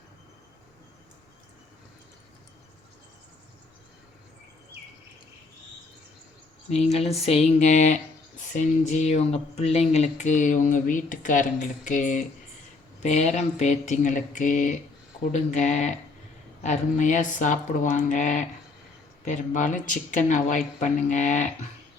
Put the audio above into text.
நீங்களும் செய்யுங்க. செஞ்சு உங்கள் பிள்ளைங்களுக்கு, உங்கள் வீட்டுக்காரங்களுக்கு, பேரன் பேத்திங்களுக்கு கொடுங்க. அருமையாக சாப்பிடுவாங்க. பெரும்பாலும் சிக்கன் அவாய்ட் பண்ணுங்கள்.